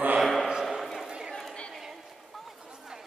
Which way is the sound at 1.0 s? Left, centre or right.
Centre.